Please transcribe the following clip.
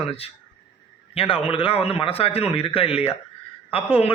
வந்துச்சு. ஏன்டா உங்களுக்கெல்லாம் வந்து மனசாட்சின்னு ஒன்று இருக்கா இல்லையா? அப்போ.